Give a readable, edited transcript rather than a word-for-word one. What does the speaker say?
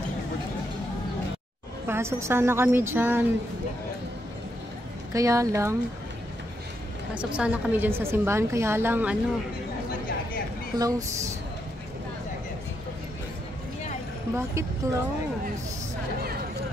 Pasok sana kami dyan. Kaya lang, pasok sana kami dyan sa simbahan. Kaya lang, ano, close. Bakit close?